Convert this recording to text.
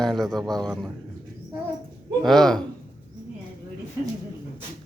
ଆଇଲେ ତ ବାବା ନା। ହଁ।